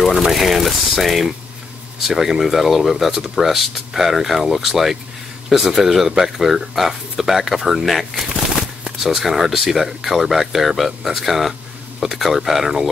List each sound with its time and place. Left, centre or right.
0.0 s speech: centre
8.3 s a sound: centre
9.0 s speech: centre